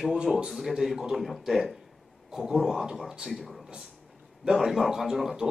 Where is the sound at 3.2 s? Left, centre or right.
Centre.